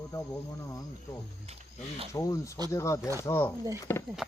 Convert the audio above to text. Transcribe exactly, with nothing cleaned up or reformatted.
그러다 보면은 또 여기 좋은 소재가 돼서 네.